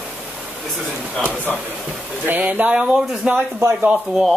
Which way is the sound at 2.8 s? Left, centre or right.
Right.